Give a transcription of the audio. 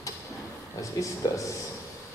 Was ist das?